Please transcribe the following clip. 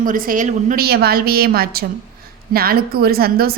ஒரு செயல் உன்னுடைய வாழ்வையே மாற்றும். நாளுக்கு ஒரு சந்தோஷ.